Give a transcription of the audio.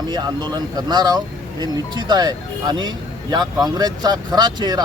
आम्ही आंदोलन करणार आहोत हे निश्चित आहे आणि या काँग्रेसचा खरा चेहरा.